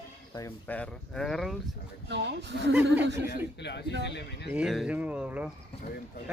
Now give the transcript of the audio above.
Está bien perro. Agárralo. No. Sí, sí me dobló.